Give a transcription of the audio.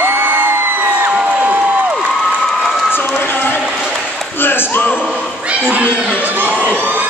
Sorry, all right. Let's go. Who do we have next? Oh.